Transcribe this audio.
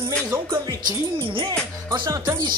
Maison comme un criminel en chantant des.